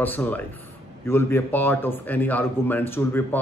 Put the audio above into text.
Personal life. You will be a part of any arguments, you will be a part.